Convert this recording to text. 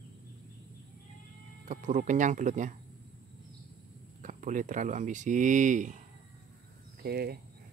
Keburu kenyang belutnya. Gak boleh terlalu ambisi. Oke.